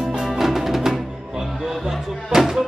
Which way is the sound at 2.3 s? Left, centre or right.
Centre.